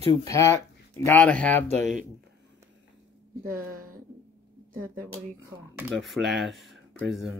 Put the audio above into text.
Two pack. Gotta have the what do you call? The Flash Prizm.